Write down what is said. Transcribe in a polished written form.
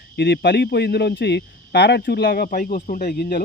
ఇది పలిగిపోయి ఇందులోంచి పారాచూట్ లాగా పైకి వస్తుంటాయి గింజలు.